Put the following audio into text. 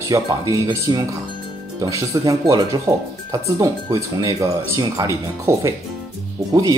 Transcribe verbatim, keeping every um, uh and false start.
需要绑定一个信用卡，等十四天过了之后，它自动会从那个信用卡里面扣费。我估计。